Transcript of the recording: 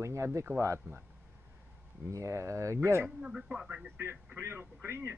Неадекватно. Не, Почему неадекватно, если, к примеру, к Украине